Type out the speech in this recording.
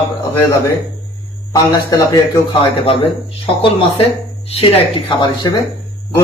হয়ে যাবে। পাঙ্গাস তেলাপিয়াকেও খাওয়াইতে পারবেন। সকল মাছের সেরা একটি খাবার হিসেবে।